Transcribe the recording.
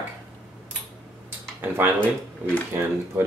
And finally, we can put